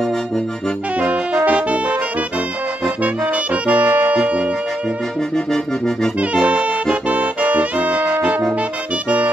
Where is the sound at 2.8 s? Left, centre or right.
Right.